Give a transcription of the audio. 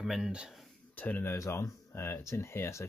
Recommend turning those on. It's in here, so